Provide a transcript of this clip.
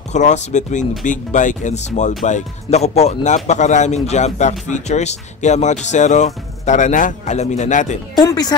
Cross between big bike and small bike. Naku po, napakaraming jam-packed features. Kaya mga chusero, tara na, alamin na natin. Umpisa.